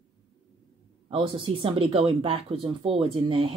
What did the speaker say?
I also see somebody going backwards and forwards in their